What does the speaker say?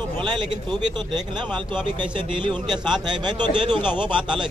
बोला है, लेकिन तू भी तो देखना माल, तू अभी कैसे डेली उनके साथ है। मैं तो दे दूंगा, वो बात अलग।